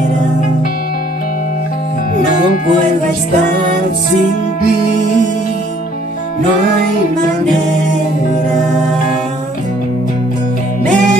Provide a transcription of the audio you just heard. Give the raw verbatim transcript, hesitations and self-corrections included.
No puedo estar sin ti, no hay manera. Me